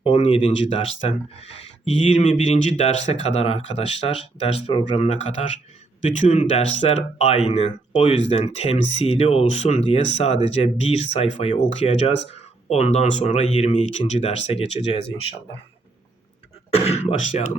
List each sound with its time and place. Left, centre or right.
0.0 s speech: left
16.7 s speech: left